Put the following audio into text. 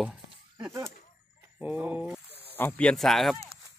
โอ้ เอาเปลี่ยนสระครับ